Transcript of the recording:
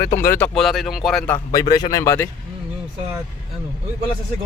Itong ganito takbo natin yung 40, vibration na yung body. Yung sa ano, uy, wala sa.